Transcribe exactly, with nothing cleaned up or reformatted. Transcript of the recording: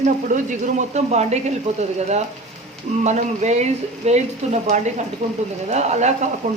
జిగురు మొత్తం బాండీకి వెళ్ళిపోతుంది కదా, మనం వేయి వేయించుతున్న బాండీకి అంటుకుంటుంది కదా. అలా కాకుండా.